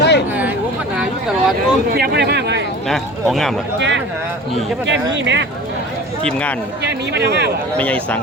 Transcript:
ผมก็หาอยู่ตลอด เสียบไม่ได้มากเลย นะของงามเหรอ แก นี่ แกมีไหม ทีมงาน แกมีไม่ได้มาก ไม่ใหญ่สัง